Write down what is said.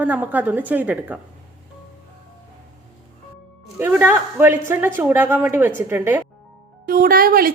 അപ്പോൾ നമുക്കതൊന്ന് ചെയ്തെടുക്കാം. ഇവിടെ വെളിച്ചെണ്ണ ചൂടാകാൻ വേണ്ടി വെച്ചിട്ടുണ്ട്. ചൂടായ